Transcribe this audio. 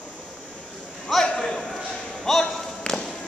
Right wheel, march.